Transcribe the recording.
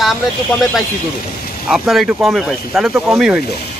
আমরা একটু কমে পাইছি গরু। আপনারা একটু কমে পাইছেন, তাহলে তো কমই হইলো।